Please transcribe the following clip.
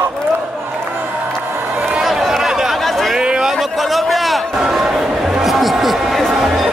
¡Vamos Colombia!